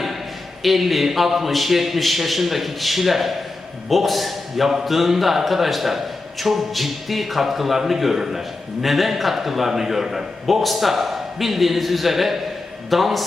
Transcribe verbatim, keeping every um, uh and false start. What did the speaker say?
elli, altmış, yetmiş yaşındaki kişiler boks yaptığında arkadaşlar çok ciddi katkılarını görürler. Neden katkılarını görürler? Boksta bildiğiniz üzere dans.